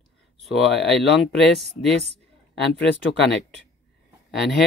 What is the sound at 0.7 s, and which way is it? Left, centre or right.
Speech, left.